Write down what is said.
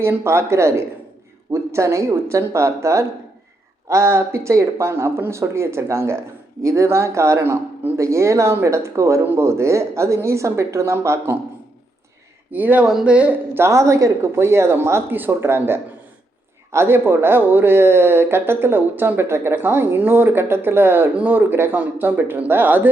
பார்க்குறாரு. உச்சனை உச்சன் பார்த்தால் பிச்சை எடுப்பான் அப்படின்னு சொல்லி வச்சுருக்காங்க. இதுதான் காரணம். இந்த 7ஆம் இடத்துக்கு வரும்போது அது நீசம் பெற்று தான் பார்க்கும். இதை வந்து ஜாதகருக்கு போய் அதை மாற்றி சொல்கிறாங்க. அதே போல் ஒரு கட்டத்தில் உச்சம் பெற்ற கிரகம் இன்னொரு கட்டத்தில் இன்னொரு கிரகம் உச்சம் பெற்றிருந்தால் அது.